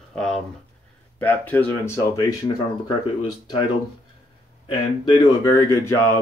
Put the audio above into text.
Baptism and Salvation, if I remember correctly, it was titled. And they do a very good job.